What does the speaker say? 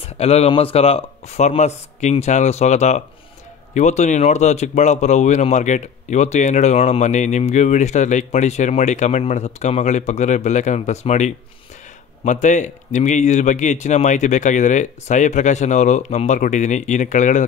ಎಲ್ಲರಿಗೂ ನಮಸ್ಕಾರ, farmers king ಚಾನಲ್ಗೆ ಸ್ವಾಗತ. ಇವತ್ತು ನೀವು ನೋಡ್ತಾ ಚಿಕ್ಕಬಳ್ಳಾಪುರ ಹೂವಿನ ಮಾರ್ಕೆಟ್. ಇವತ್ತು ಏನು ನೋಡೋಣ ಬನ್ನಿ. ನಿಮಗೆ ವಿಡಿಯೋ ಇಷ್ಟ ಲೈಕ್ ಮಾಡಿ, ಶೇರ್ ಮಾಡಿ, ಕಮೆಂಟ್ ಮಾಡಿ, ಸಬ್ಸ್ಕ್ರೈಬ್ ಮಾಡಿ, ಪಕ್ಕದಲ್ಲಿ bell icon press ಮಾಡಿ. ಮತ್ತು ನಿಮಗೆ ಇದ್ರ ಬಗ್ಗೆ ಹೆಚ್ಚಿನ ಮಾಹಿತಿ ಬೇಕಾಗಿದ್ದರೆ ಸಾಯಿ ಪ್ರಕಾಶನ್ ಅವರು ನಂಬರ್ ಕೊಟ್ಟಿದ್ದೀನಿ, ಈ ಕೆಳಗಡೆ.